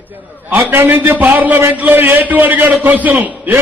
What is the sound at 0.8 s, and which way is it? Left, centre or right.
A man's voice, right.